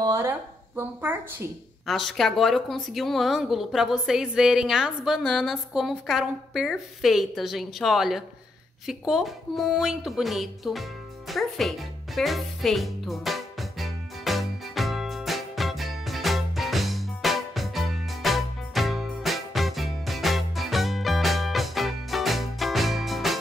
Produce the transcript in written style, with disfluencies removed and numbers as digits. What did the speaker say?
Agora, vamos partir. Acho que agora eu consegui um ângulo para vocês verem as bananas como ficaram perfeitas, gente. Olha, ficou muito bonito. Perfeito, perfeito.